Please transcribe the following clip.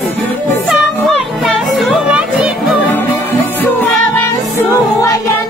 Sunquyta suwachikun, suwawan suwallani.